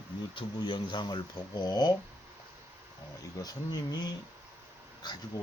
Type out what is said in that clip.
유튜브 영상을 보고 이거 손님이 가지고.